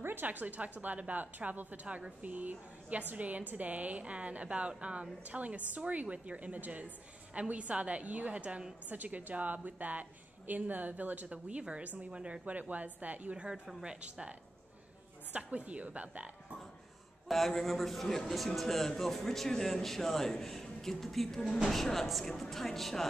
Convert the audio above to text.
Rich actually talked a lot about travel photography yesterday and today, and about telling a story with your images. And we saw that you had done such a good job with that in the Village of the Weavers, and we wondered what it was that you had heard from Rich that stuck with you about that. I remember listening to both Richard and Shelley, get the people in the shots, get the tight shots.